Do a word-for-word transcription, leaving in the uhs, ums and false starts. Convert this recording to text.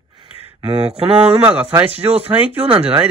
もう、この馬が最、史上最強なんじゃない。